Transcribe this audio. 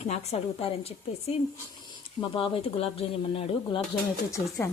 Snacks అడుగుతారని చెప్పేసి మా బాబు అయితే గులాబ్ జామ్ చేయమన్నాడు. గులాబ్ జామ్ అయితే చేశాను.